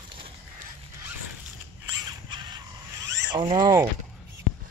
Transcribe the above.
Oh no.